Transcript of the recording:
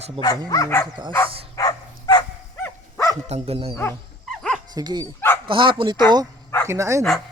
Sa baba yun, meron sa taas. Natanggal na yung ano. Sige, kahapon ito oh, kinain oh.